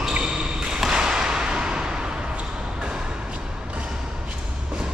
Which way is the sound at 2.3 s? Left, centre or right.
Right.